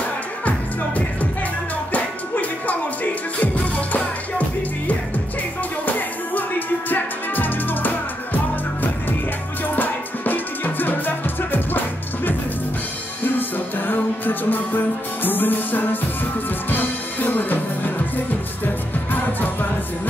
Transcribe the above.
I just know this, and I know that. When you call on Jesus, he will reply. Your GPS, chains on your neck, will leave you captive and have you go blind. All of the plans that he has for your life, either you to the left or to the right. Listen. Beat myself down, catching my breath, moving in silence, the secrets is kept. Stairway to heaven, I'm taking the steps. I don't talk violence and